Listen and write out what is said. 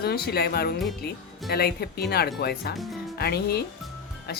अजून शिलाई मारून घेतली, त्याला इथे पिन अडकवायचा आणि ही.